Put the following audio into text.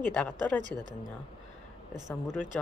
기다가 떨어지거든요. 그래서 물을 좀.